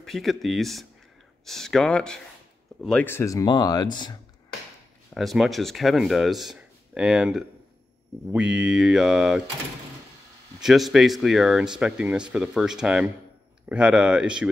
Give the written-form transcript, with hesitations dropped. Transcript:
Peek at these. Scott likes his mods as much as Kevin does, and we just basically are inspecting this for the first time. We had an issue.